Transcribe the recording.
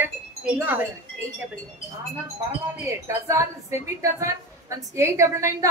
899. ஆனா பரவாயில்லையே, டசார், செமி டசார் 899 தான்.